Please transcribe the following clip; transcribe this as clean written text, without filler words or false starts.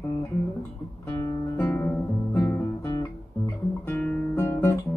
(no speech)